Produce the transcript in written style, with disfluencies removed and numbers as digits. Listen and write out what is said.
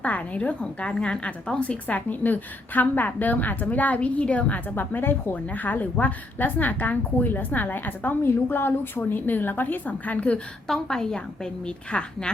แต่ในเรื่องของการงานอาจจะต้องซิกแซกนิดนึงทำแบบเดิมอาจจะไม่ได้วิธีเดิมอาจจะแบบไม่ได้ผลนะคะ หรือว่าลักษณะการคุยลักษณะอะไรอาจจะต้องมีลูกล่อลูกชนนิดนึง แล้วก็ที่สำคัญคือต้องไปอย่างเป็นมิตรค่ะนะ